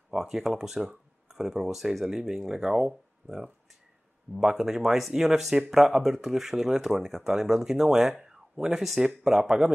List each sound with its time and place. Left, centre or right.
0.1 s speech: centre